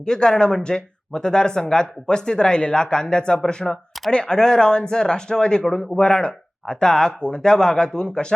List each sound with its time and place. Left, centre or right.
0.0 s speech: centre